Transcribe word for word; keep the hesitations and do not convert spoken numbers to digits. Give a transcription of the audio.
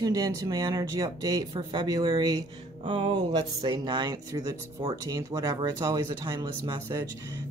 Tuned in to my energy update for February, oh, let's say ninth through the fourteenth, whatever. It's always a timeless message.